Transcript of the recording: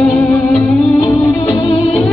(no speech)